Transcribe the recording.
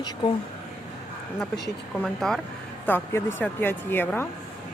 Напишіть коментар. Так, 55 євро.